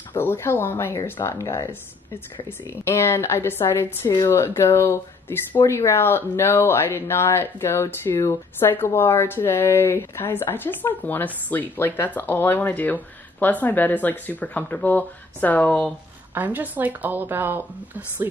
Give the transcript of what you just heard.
But look how long my hair's gotten, guys. It's crazy. And I decided to go the sporty route. No, I did not go to CycleBar today. Guys, I just like want to sleep. Like that's all I want to do. Plus my bed is like super comfortable. So I'm just like all about sleep.